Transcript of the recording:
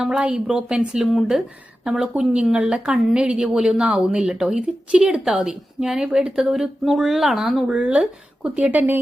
നമ്മൾ ഐബ്രോ പെൻസിലും കൊണ്ട് നമ്മൾ കുഞ്ഞുങ്ങളുടെ കണ്ണെഴുതിയ പോലെ ഒന്നും ആവുന്നില്ല കേട്ടോ. ഇത് ഇച്ചിരി എടുത്താൽ മതി. ഞാനിപ്പോൾ എടുത്തത് ഒരു നുള്ളാണ്. ആ നുള്ള് കുത്തിയിട്ട് എന്റെ.